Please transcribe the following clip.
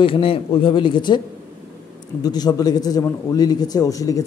এখানে ওইভাবে লিখেছে, দুটি শব্দ লিখেছে, যেমন অলি লিখেছে, ওসি লিখেছে।